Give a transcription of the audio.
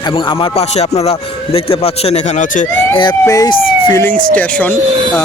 এবং আমার পাশে আপনারা দেখতে পাচ্ছেন এখানে হচ্ছে এফএস ফিলিং স্টেশন।